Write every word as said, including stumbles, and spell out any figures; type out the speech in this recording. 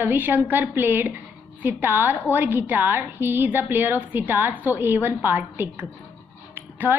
Ravi Shankar played sitar or guitar. He is a player of sitar, so A one part tick. Third.